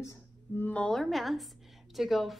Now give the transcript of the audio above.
Molar mass to go